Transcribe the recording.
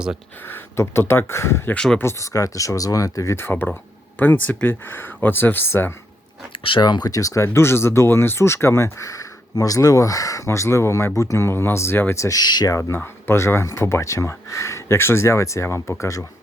Тобто так, якщо ви просто скажете, що ви дзвоните від Фабро. В принципі, оце все. Що я вам хотів сказати. Дуже задоволений сушками. Можливо, в майбутньому у нас з'явиться ще одна. Поживемо, побачимо. Якщо з'явиться, я вам покажу.